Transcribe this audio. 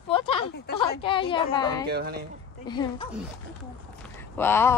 Four times. Okay, yeah, bye. Thank you, honey. Wow.